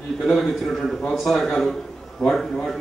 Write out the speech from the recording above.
ఈ పిల్లలకు ఇచ్చినటువంటి ప్రోత్సాహకాలు వాటిని.